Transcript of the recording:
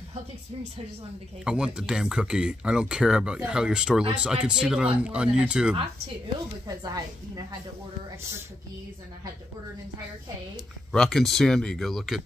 About the experience. I just wanted the cake. I want the damn cookie. I don't care about how your store looks. I can see that on YouTube. I have to, because I, had to order extra cookies and I had to order an entire cake. Rockin' Sandy, go look at